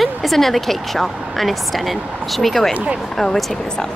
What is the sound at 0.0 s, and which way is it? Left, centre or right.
Speech, centre.